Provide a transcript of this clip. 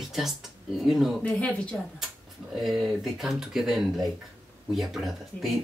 Just, you know, They have each other. They come together and like, we are brothers.